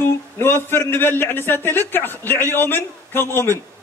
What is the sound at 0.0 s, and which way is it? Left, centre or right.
A man's voice, left.